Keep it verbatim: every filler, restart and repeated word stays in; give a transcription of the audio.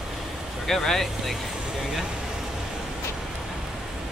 So we're good, right? Like, we're doing good?